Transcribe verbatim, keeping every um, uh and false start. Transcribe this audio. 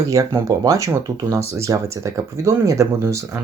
Як ми побачимо, тут у нас з'явиться таке повідомлення, де буде.